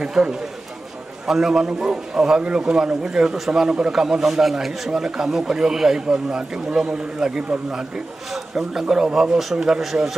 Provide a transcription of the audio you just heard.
ଭିତରୁ ଅନ୍ୟମାନଙ୍କୁ, ଅଭାବୀ ଲୋକମାନଙ୍କୁ, ଯେହେତୁ ସେମାନଙ୍କର କାମଧନ୍ଦା ନାହିଁ, ସେମାନେ କାମ କରିବାକୁ ଯାଇପାରୁନାହାନ୍ତି, ମୂଲ ମଜୁରୀ ଲାଗିପାରୁନାହାନ୍ତି, ତେଣୁ ତାଙ୍କର ଅଭାବ ଅସୁବିଧାରେ ସେ।